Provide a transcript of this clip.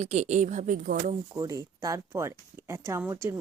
এইভাবে গরম করে তারপর চামচের।